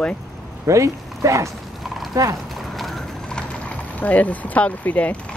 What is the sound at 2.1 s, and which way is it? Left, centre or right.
Speech, right.